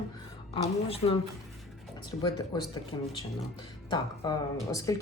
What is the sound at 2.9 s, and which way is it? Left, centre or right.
Speech, centre.